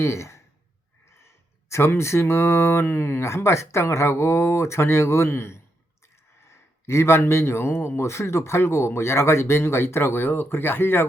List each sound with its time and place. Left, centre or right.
0.0 s speech: left
1.7 s a man's voice: left